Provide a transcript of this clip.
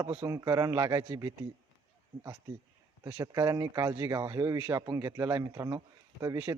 पासून करंट लागायची भीती असती, तर शेतकऱ्यांनी काळजी घ्यावा. हे विषय आपण घेतलेला आहे मित्रांनो. तर विषय.